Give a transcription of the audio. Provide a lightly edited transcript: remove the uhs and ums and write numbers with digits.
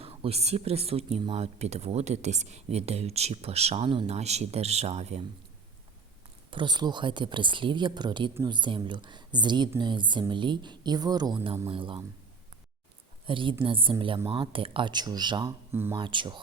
Усі присутні мають підводитись, віддаючи пошану нашій державі. Прослухайте прислів'я про рідну землю. З рідної землі і ворона мила. Рідна земля мати, а чужа мачуха.